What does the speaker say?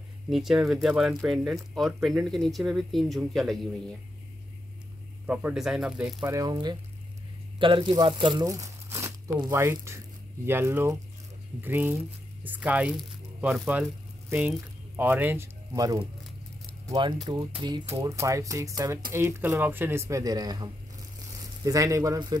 नीचे में विद्या बालन पेंडेंट और पेंडेंट के नीचे में भी 3 झुमकियाँ लगी हुई हैं। प्रॉपर डिज़ाइन आप देख पा रहे होंगे। कलर की बात कर लूँ तो white, yellow, green, sky, purple, pink, orange, maroon. 1 2 3 4 5 6 7 8 colour option इसमें दे रहे हैं हम। डिज़ाइन एक बार मैं फिर।